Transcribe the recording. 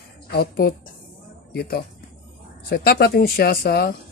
Output dito. So, tap natin siya sa